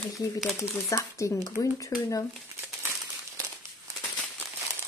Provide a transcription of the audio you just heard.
Hier wieder diese saftigen Grüntöne.